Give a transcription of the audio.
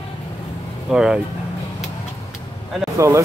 All right. So let's